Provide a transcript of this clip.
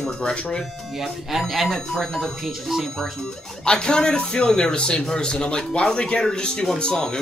Regretroid? Yep, and the person that did Peach is the same person. I kind of had a feeling they were the same person. I'm like, why would they get her to just do one song? It